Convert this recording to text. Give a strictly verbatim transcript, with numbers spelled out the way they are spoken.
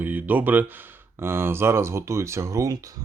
І добре. Е, Зараз готується ґрунт.